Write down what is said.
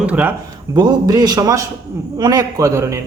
বন্ধুরা, বহুব্রীহি সমাস অনেক কয় ধরনের।